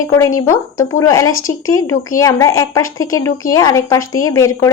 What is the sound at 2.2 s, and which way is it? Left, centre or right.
A woman's voice, centre.